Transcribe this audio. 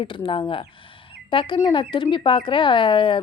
இருந்தாங்க. டக்குன்னு நான் திரும்பி பார்க்குறேன்.